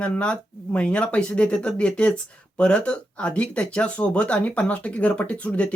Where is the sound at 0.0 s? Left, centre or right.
Left.